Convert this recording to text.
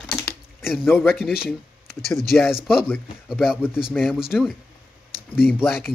And no recognition to the jazz public about what this man was doing, being black and